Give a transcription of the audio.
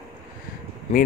மீன்.